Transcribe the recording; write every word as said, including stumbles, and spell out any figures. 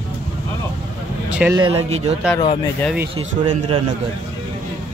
છેલ્લે લગી જોતા રહો, અમે જવી છીએ સુરેન્દ્રનગર.